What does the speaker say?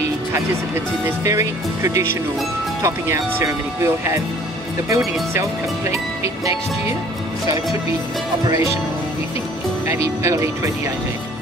Participants in this very traditional topping out ceremony. We'll have the building itself complete mid next year, so it should be operational, we think, maybe early 2018.